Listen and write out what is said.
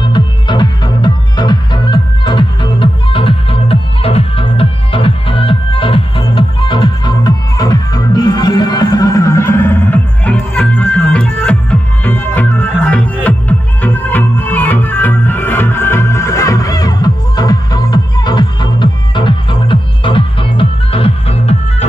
(no speech)